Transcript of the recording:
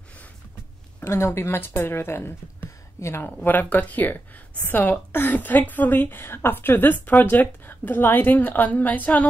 And it'll be much better than, you know, what I've got here. So thankfully, after this project, the lighting on my channel